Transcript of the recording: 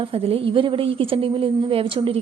അതിൽ ഇവരിവിടെ ഈ കിച്ചൺ ടീമിൽ നിന്ന് വേവിച്ചുകൊണ്ടിരിക്കും.